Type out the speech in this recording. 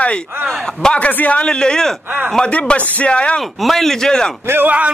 Baakasi haan la leeye madi basiyaayan mayn lijeedan. Waxaan.